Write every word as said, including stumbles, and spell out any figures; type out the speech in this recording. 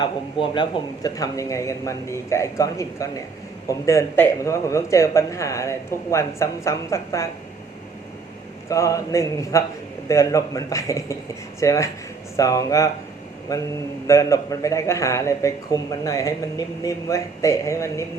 ผมบวมแล้วผมจะทำยังไงกันมันดีกับไอ้ก้อนหินก้อนเนี่ย ผมเดินเตะมันทุกวันผมต้องเจอปัญหาอะไรทุกวันซ้ำๆซักๆก็หนึ่งก็เดินหลบมันไป ใช่ไหมสองก็มันเดินหลบมันไม่ได้ก็หาอะไรไปคุมมันหน่อยให้มันนิ่มๆไว้เตะให้มันนิ่ม